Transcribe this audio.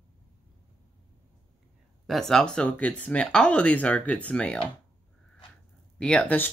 That's also a good smell. All of these are a good smell. Yeah, the